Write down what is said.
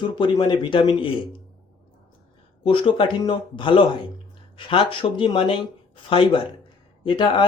প্রচুর পরিমাণে vitamin A. কোষ্ঠকাঠিন্য ভালো হয়। শাক সবজি মানেই ফাইবার। এটা।